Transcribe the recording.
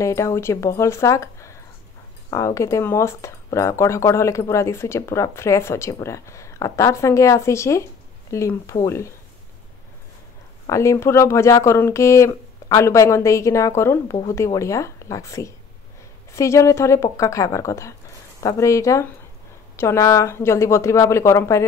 ଏଇଟା ହଉଛେ ବହଲ୍ ଶାଗ୍। ଆଉ କେତେ ମସ୍ତ ପୁରା କଢ଼ କଢ଼ ଲେଖେ ପୁରା ଦିଶୁଛେ, ପୁରା ଫ୍ରେଶ୍ ଅଛେ ପୁରା। ଆଉ ତାର୍ ସାଙ୍ଗେ ଆସିଛେ ଲିମ୍ଫୁଲ୍। ଆଉ ଲିମ୍ଫୁଲ୍ର ଭଜା କରୁନ୍ କି ଆଲୁ ବାଇଗଣ ଦେଇକିନା କରୁନ୍, ବହୁତ ହି ବଢ଼ିଆ ଲାଗ୍ସି। ସିଜନରେ ଥରେ ପକ୍କା ଖାଇବାର୍ କଥା। ତାପରେ ଏଇଟା ଚନା ଜଲ୍ଦି ବତରିବା ବୋଲି ଗରମ ପାଣିରେ।